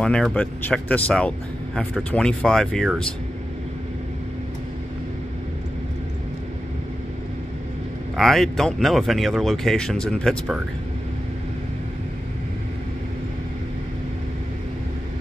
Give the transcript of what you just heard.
On there, but check this out. After 25 years. I don't know of any other locations in Pittsburgh.